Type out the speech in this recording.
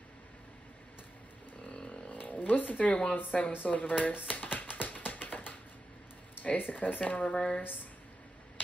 What's the Three of Wands, Seven of Swords reverse? Ace of Cups in the reverse.